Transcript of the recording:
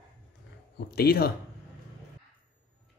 Một tí thôi.